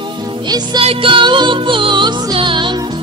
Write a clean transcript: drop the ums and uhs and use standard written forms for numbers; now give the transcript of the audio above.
Isai koupusan.